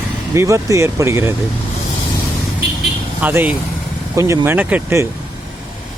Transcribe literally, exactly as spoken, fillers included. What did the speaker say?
விபத்து ஏற்படுகிறது. அதை கொஞ்சம் மெனக்கெட்டு.